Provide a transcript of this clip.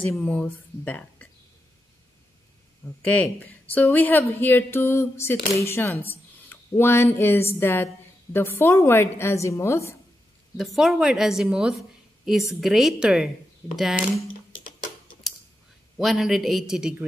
Azimuth back. Okay, so we have here two situations. One is that the forward azimuth is greater than 180 degrees.